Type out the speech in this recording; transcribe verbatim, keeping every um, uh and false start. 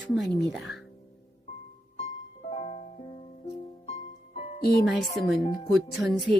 충만입니다. 이 말씀은 곧 전 세계.